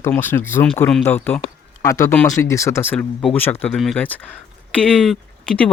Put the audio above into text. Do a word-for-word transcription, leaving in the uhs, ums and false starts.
तुम्हाला झूम करून दावतो. आता तुम्हाला दिसत असेल, बघू शकता तुम्ही काहीच की किती.